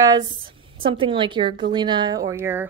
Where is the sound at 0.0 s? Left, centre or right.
Centre.